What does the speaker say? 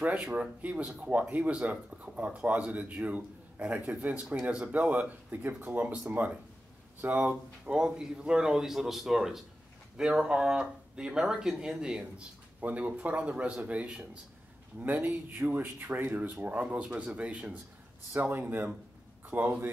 Treasurer, he was a closeted Jew and had convinced Queen Isabella to give Columbus the money. So you learn all these little stories. There are the American Indians, when they were put on the reservations, many Jewish traders were on those reservations selling them clothing.